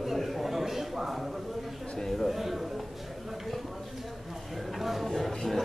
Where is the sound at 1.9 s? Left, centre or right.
Centre.